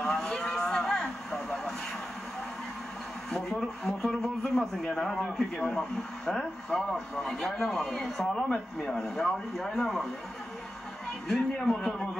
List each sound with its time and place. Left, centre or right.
0.0 s cattle: centre
3.3 s a sound: centre
3.8 s speech: centre
4.8 s speech: centre
11.2 s speech: centre